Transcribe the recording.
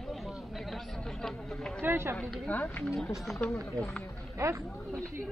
Что еще определить? А? Мне кажется, давно такого нет. S.